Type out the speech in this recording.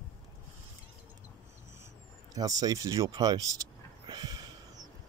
How safe is your post?